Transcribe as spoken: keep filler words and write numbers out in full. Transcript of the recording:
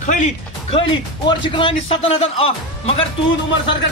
خٲلی خٲلی اور چھِ کٕنان یہِ ستن ہتن اکھ، مگر تُہُنٛد عمر سرکار۔